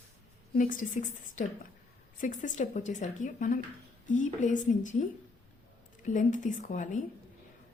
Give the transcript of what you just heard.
Next sixth step వచ్చేసరికి మనం ఈ ప్లేస్ నుంచి లెంత్ తీసుకోవాలి.